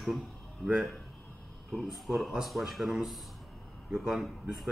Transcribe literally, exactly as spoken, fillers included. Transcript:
Ve Turgutluspor As Başkanımız Gökhan Düzkaya.